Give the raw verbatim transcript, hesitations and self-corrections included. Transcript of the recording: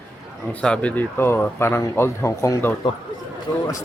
Ang sabi dito, parang Old Hong Kong daw to. So, as